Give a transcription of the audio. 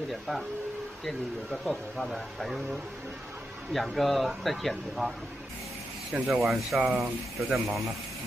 6点半，店里有个做头发的，还有2个在剪头发。现在晚上都在忙呢。